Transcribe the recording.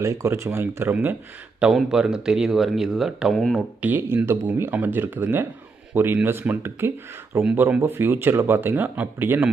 விலை குறைச்சி வாங்கி தரோங்க. டவுன் பாருங்கள், தெரியுது பாருங்க, இதுதான் டவுன் ஒட்டியே இந்த பூமி அமைஞ்சிருக்குதுங்க. ஒரு இன்வெஸ்ட்மெண்ட்டுக்கு ரொம்ப ரொம்ப ஃப்யூச்சரில் பார்த்தீங்கன்னா அப்படியே நம்ம.